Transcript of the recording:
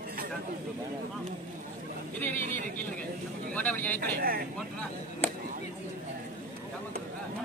இரு இரு இரு கீழ இருக்கு. போட்டோ பிடிக்க வெயிட் பண்ணு.